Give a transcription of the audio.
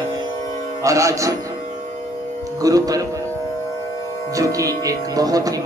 और आज गुरु पर्व जो कि एक बहुत ही।